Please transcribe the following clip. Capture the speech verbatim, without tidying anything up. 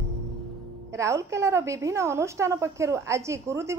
ରାଉରକେଲାର ବିଭିନ୍ନ ଅନୁଷ୍ଠାନ ପକ୍ଷରୁ ଆଜି ଗୁରୁ ଦିବସ।